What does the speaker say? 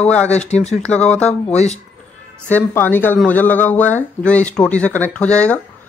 हुआ है, आगे स्टीम स्विच लगा हुआ था, वही सेम पानी का नोजल लगा हुआ है जो इस टोटी से कनेक्ट हो जाएगा।